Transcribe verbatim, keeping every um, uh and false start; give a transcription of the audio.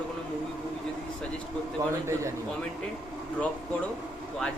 কোনো মুভি ফুভি যদি সাজেস্ট করতে পারো, কমেন্টে জানিও। কমেন্টে ড্রপ করো। তো আজ।